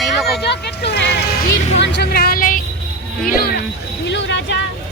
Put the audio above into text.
એ લોકો જો કેટલું હે, વીર મોહન સંગ્રહાલય, ભીલુ રાજા.